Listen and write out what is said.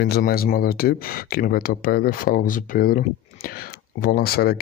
Bem-vindos a mais um Motor Tip aqui no Betopédia, fala-vos o Pedro. Vou lançar aqui.